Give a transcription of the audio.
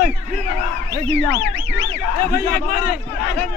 ए भाई, एक मारे।